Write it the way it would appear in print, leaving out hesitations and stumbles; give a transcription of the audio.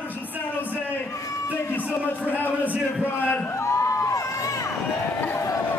From San Jose, thank you so much for having us here at Pride.